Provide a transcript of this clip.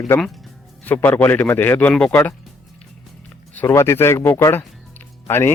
एकदम सुपर क्वालिटीमध्ये. हे दोन बोकड, सुरुवातीचं एक बोकड आणि.